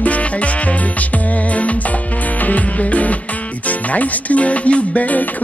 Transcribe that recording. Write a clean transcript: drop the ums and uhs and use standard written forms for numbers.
I stand a chance, baby. It's nice to have you back.